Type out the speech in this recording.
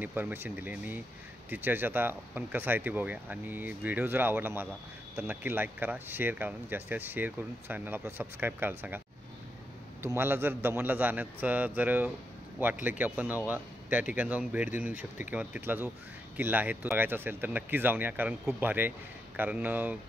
Permission दिली आणि ती चर्च आता आपण कसं आहे ते बघूया. आणि व्हिडिओ जर आवडला माझा तर नक्की लाईक करा, शेअर करा आणि जास्तीत जास्त शेअर करून चॅनल आपलं सबस्क्राईब करायला सांगा. तुम्हाला जर दमणला जाण्याचं जर वाटलं की आपण त्या ठिकाणी जाऊन भेट देऊन येऊ शकतो किंवा तिथला जो किल्ला आहे तो बघायचा असेल तर नक्की जाऊन या, कारण खूप भारी आहे. कारण.